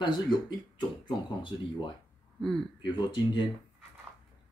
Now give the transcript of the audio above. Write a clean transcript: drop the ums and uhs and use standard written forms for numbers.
但是有一种状况是例外，比如说今天。